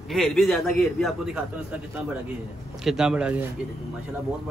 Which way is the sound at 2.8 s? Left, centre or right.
Centre.